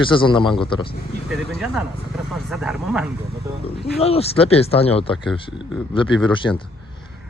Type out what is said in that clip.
Sezon na mango teraz. I wtedy będzie ananas. A teraz masz za darmo mango. No to No, w sklepie jest tanio, takie lepiej wyrośnięte.